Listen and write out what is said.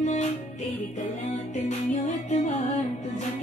تیری گلاں تے نہیں ایتوار۔